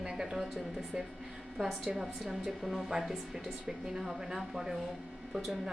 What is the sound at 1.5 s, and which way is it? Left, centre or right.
Speech, centre.